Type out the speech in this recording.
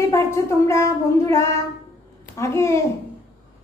পারছো তোমরা বন্ধুরা, আগে।